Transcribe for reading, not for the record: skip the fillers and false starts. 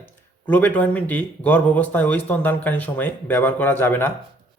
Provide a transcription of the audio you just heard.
ক্লোবেট অয়েন্টমেন্টটি গর্ভাবস্থায় ও স্তনদানকালীন সময়ে ব্যবহার করা যাবে না।